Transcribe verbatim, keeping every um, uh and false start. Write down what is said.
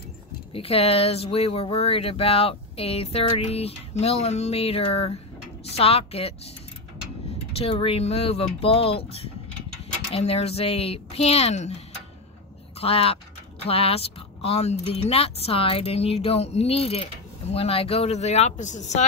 Because we were worried about a thirty millimeter socket to remove a bolt, and there's a pin clap clasp on the nut side, and you don't need it. And when I go to the opposite side,